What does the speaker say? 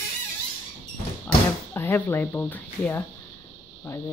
I have labeled here, right there.